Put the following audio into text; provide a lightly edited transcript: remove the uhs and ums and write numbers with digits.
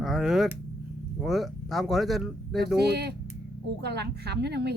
เออ เออตามก่อนแล้วจะได้ดู สิกูกำลังทำอยู่ยังไม่